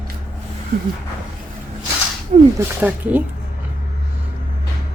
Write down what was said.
Widok taki.